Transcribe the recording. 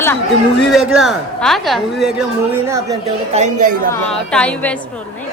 ते मूवी वेगळा. हा का? मूवी वेगळा, मूवी ना आपल्याला तेवढा टाइम जाईल. टाइम वेस्ट होईल नाही.